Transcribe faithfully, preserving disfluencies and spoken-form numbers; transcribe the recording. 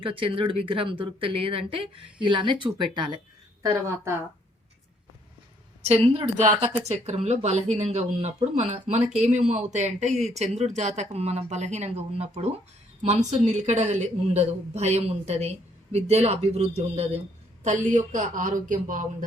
ఇంట్లో చంద్రుడి విగ్రహం దొరికితే లేదంటే ఇలానే చూపెట్టాలి. తర్వాత చంద్రుడు జాతక చక్రంలో బలహీనంగా ఉన్నప్పుడు మన మనకేమేమో అవుతాయంటే, ఈ చంద్రుడి జాతకం మన బలహీనంగా ఉన్నప్పుడు మనసు నిలకడగా ఉండదు, భయం ఉంటుంది, విద్యలో అభివృద్ధి ఉండదు, తల్లి యొక్క ఆరోగ్యం బాగుండదు.